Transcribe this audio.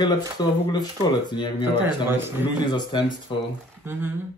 Przeczytała w ogóle w szkole, co nie? Jak miała jakieś tam luźne zastępstwo. Mhm.